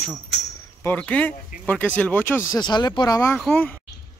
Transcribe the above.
¿Por qué? Porque si el bocho se sale por abajo.